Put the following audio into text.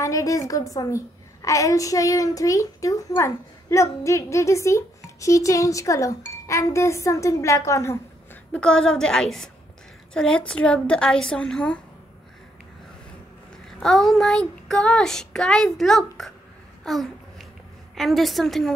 And it is good for me. I'll show you in 3, 2, 1. Look, did you see? She changed color and there's something black on her because of the ice. So let's rub the ice on her. Oh my gosh, guys, look. Oh, and there's something.